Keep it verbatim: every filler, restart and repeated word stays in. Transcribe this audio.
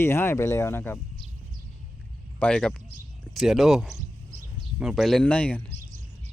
ให้ไปแล้วนะครับ ไปกับ เสียโด มันไปเล่นได้กัน